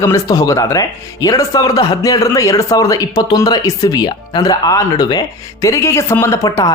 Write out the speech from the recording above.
ಗಮನಿಸ್ತಾ ಹೋಗೋದಾದ್ರೆ 2017ರಿಂದ 2021ರ ಇಸವಿಯ ಅಂದ್ರೆ ಆ ನಡುವೆ ತೆರಿಗೆಗೆ ಸಂಬಂಧಪಟ್ಟ.